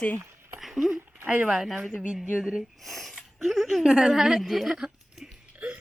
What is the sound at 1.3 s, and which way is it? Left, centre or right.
Speech, centre.